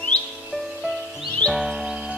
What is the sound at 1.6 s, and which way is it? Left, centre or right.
Music, centre.